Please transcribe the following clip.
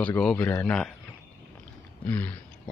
To go over there or not.